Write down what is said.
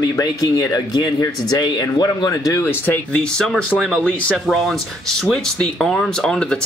Be making it again here today, and what I'm going to do is take the SummerSlam Elite Seth Rollins, switch the arms onto the